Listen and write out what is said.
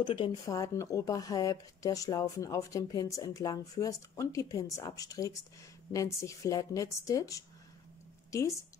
Wo du den Faden oberhalb der Schlaufen auf dem Pins entlang führst und die Pins abstrickst, nennt sich Flat Knit Stitch. Dies